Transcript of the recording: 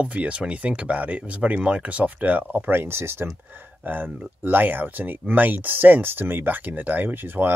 Obvious when you think about it. It was a very Microsoft operating system layout, and it made sense to me back in the day, which is why